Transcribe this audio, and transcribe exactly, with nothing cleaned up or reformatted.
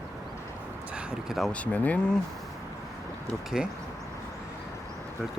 자, 이렇게 나오시면은 이렇게 별도.